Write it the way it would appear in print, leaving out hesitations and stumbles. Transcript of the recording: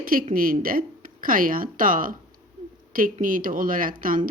Tekniğinde kaya, dağ tekniği de olaraktan.